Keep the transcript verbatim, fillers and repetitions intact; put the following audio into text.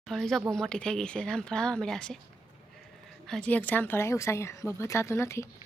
ફળ જો બહુ મોટી થઈ ગઈ છે, જામફળ આવવા મળ્યા છે. હજી એક જામફળ આવ્યું છે અહીંયા, બહુ બતાતું નથી.